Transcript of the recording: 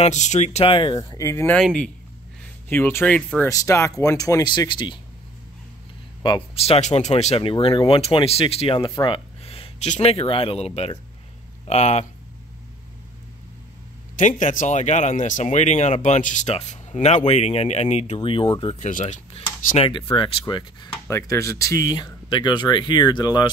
Onto Street Tire, 80/90. He will trade for a stock 120/60. Well, stock's 120/70. We're going to go 120/60 on the front. Just make it ride a little better. I think that's all I got on this. I'm waiting on a bunch of stuff. Not waiting. I need to reorder because I snagged it for X-Quick. Like there's a T that goes right here that allows